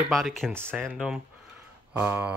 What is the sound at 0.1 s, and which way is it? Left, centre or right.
Speech, centre.